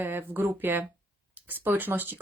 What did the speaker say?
w grupie, w społeczności.